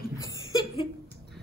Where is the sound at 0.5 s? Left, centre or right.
Centre.